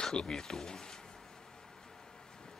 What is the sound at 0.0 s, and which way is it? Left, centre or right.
Speech, centre.